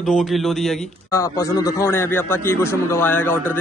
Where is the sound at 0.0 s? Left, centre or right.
Centre.